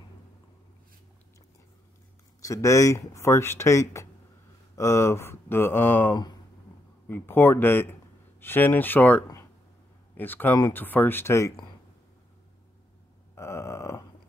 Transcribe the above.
Today, First Take of the report that Shannon Sharpe is coming to First Take.